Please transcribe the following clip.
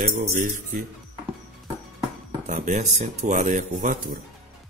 Eu vejo que tá bem acentuada aí a curvatura.